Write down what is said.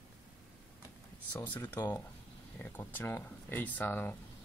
そうすると、こっちの Acer の。